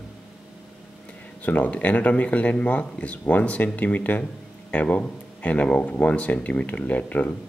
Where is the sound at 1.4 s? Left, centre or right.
Left.